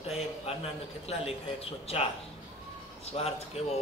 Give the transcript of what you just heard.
એ પાનાને કેટલા લેખા? 104. સ્વાર્થ કેવો?